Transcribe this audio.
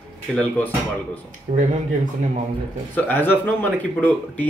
పిల్లల కోసం, వాళ్ళ కోసం. ఇప్పుడు ఏమేమి గేమ్స్ ఉన్నాయి మామూలుగా అయితే? So as of now మనకి ఇప్పుడు టీ.